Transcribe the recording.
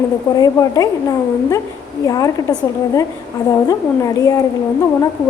எனது குறைபாட்டை நான் வந்து யார்கிட்ட சொல்கிறது? அதாவது உன் அடியார்கள் வந்து உனக்கு.